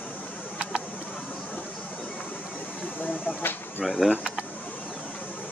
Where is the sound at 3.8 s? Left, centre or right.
Centre.